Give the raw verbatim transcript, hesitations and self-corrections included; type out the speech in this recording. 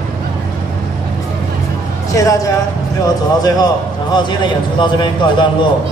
谢谢大家陪我走到最后，然后今天的演出到这边告一段落。